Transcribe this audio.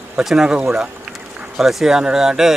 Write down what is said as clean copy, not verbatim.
వచ్చినాక కూడా వాళ్ళ సీఐ అన్నాడు అంటే.